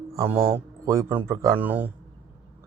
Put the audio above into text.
આમાં કોઈ પણ પ્રકારનું.